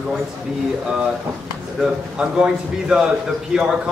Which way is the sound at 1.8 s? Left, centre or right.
Centre.